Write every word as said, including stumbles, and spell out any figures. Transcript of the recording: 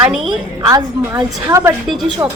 आणि आज माझ्या बड्डेची शॉपिंग.